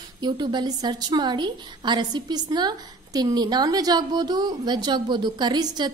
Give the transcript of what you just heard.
ಯೂಟ್ಯೂಬಲ್ಲಿ ಸರ್ಚ್ ಮಾಡಿ ಆ ರೆಸಿಪೀಸ್ನ ತಿನ್ನಿ. ನಾನ್ ವೆಜ್ ಆಗ್ಬೋದು, ವೆಜ್ ಆಗ್ಬೋದು, ಕರೀಸ್ ಜೊತೆ.